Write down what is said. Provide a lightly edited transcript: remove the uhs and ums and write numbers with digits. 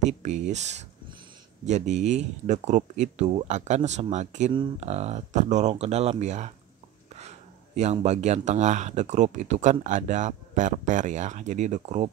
Tipis, jadi dekrup itu akan semakin terdorong ke dalam ya. Yang bagian tengah dekrup itu kan ada per-per ya. Jadi dekrup